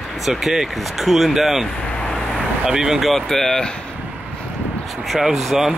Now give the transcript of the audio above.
It's okay, because it's cooling down. I've even got some trousers on.